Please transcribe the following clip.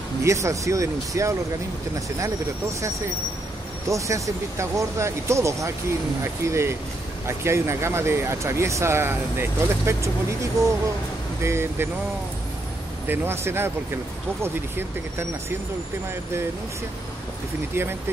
Y eso han sido denunciados los organismos internacionales, pero todo se hace en vista gorda y todos aquí hay una gama de atraviesa de todo el espectro político de no hacer nada, porque los pocos dirigentes que están haciendo el tema de denuncia, definitivamente.